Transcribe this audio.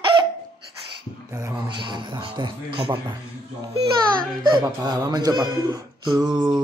Dai, dai, mamma papà, dai, con papà. No. Con papà, dai, mamma papà.